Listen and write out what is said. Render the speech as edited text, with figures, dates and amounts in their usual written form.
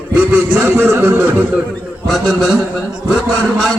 PP Jafar Kondotty. 19 Pookkad.